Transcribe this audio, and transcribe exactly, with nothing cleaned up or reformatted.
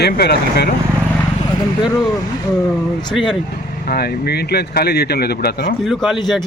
ఏం పేరు అతని పేరు? అతని పేరు ఆ, శ్రీహరి. ఆ, మీ ఇంట్లో నుంచి ఖాళీ చేయటం లేదు ఇప్పుడు అతను? ఇల్లు ఖాళీ చేయట్లేదు.